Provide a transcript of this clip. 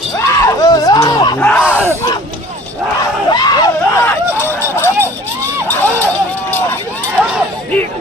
SBR bulls.